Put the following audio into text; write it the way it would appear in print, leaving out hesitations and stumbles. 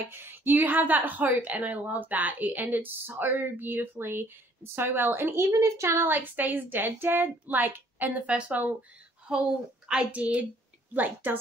You have that hope, and I love that. It ended so beautifully, so well. And even if Janna like stays dead, like, and the Firstwell whole idea like